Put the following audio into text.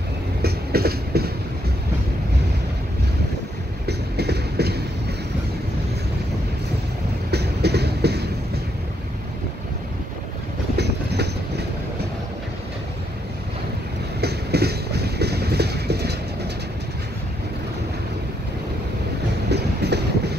(no speech)